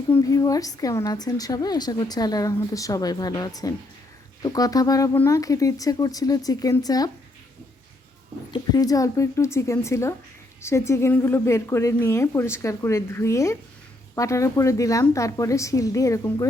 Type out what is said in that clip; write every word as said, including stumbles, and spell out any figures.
Viewers, কেমন আছেন সবাই? আশা করছি আল্লাহর রহমতে সবাই ভালো আছেন। তো কথা বাড়াবো না, খেতে ইচ্ছা করছিল চিকেন চাপ। তো ফ্রিজে অল্প একটু চিকেন ছিল, সে চিকেনগুলো বের করে নিয়ে পরিষ্কার করে ধুয়ে পাটার উপরে দিলাম। তারপরে শিল দিয়ে এরকম করে।